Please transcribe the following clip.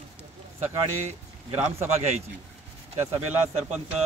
सकाळी ग्रामसभा घ्यायची, त्या सभेला सरपंच.